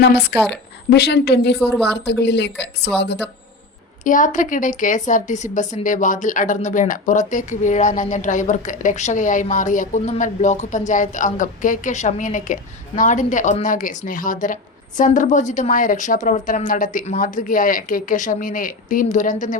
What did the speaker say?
നമസ്കാരം, വിഷൻ 24 വാർത്തകളിലേക്ക് സ്വാഗതം. യാത്രക്കിടെ കെഎസ്ആർടിസി ബസിന്റെ വാതിൽ അടർന്നു വീണ് പുറത്തേക്ക് വീഴാനാഞ്ഞ ഡ്രൈവർക്ക് രക്ഷകയായി മാറിയ കുന്നുമ്മൽ ബ്ലോക്ക് പഞ്ചായത്ത് അംഗം കെ കെ ഷമീനയ്ക്ക് നാടിന്റെ ഒന്നാകെ സ്നേഹാദരം. സന്ദർഭോചിതമായ രക്ഷാപ്രവർത്തനം നടത്തി മാതൃകയായ കെ കെ ഷമീനയെ ടീം ദുരന്ത.